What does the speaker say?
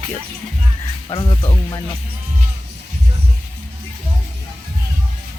Cute. Parang totoong manok.